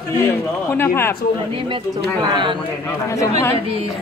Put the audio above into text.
คุณภาพ อันนี้เม็ดสมพาน สมพาน ดี